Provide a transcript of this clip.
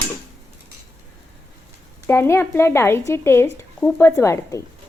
त्याने आपल्या डाळीची टेस्ट खूपच वाढते.